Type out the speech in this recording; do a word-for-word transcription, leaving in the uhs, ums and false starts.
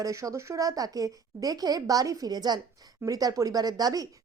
সদস্যরা তাকে দেখে বাড়ি ফিরে যান। মৃতার পরিবারের দাবি,